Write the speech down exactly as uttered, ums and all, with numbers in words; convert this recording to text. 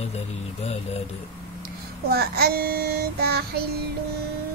البلد. Wa anta hillum.